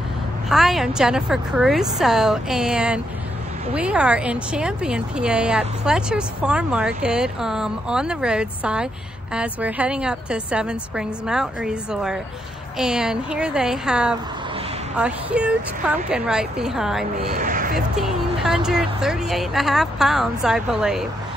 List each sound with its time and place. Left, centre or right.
0.5 s a woman's voice: centre
17.4 s speech: right
17.7 s a woman's voice: centre